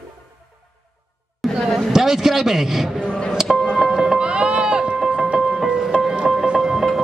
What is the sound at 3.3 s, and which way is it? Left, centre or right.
Music, centre.